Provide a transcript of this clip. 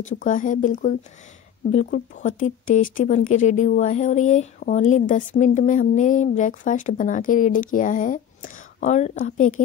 चुका है, बिल्कुल बिल्कुल बहुत ही टेस्टी बन के रेडी हुआ है। और ये ओनली 10 मिनट में हमने ब्रेकफास्ट बना के रेडी किया है। और आप यकीन